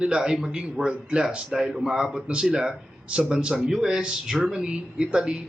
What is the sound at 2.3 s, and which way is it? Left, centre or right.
Speech, right.